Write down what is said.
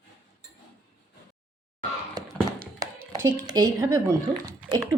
ঠিক এইভাবে বন্ধু একটু।